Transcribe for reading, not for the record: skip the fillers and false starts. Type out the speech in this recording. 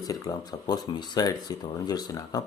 வச்சிருக்கலாம். Suppose miss ஆகிடுச்சு, தொலைஞ்சிடுச்சுனாக்கா.